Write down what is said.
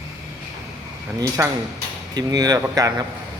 อันนี้ช่างทีมมือระดับประการครับ